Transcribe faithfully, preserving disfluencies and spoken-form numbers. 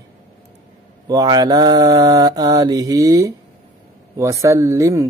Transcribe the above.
ওয়া আলা আলিহি ওয়া সাল্লিম।